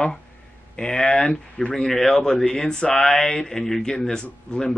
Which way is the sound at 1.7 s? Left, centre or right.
Centre.